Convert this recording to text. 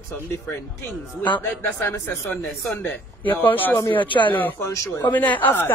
Some different things. That's why I say Sunday. Sunday. You come show me your trolley. Come show you. Come in after.